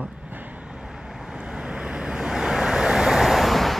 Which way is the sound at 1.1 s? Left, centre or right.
Centre.